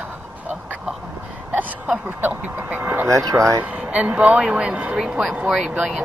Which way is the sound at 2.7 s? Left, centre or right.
Right.